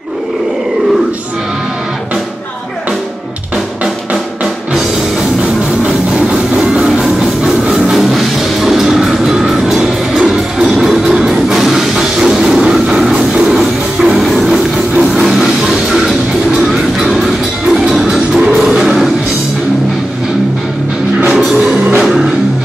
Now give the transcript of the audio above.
(no speech)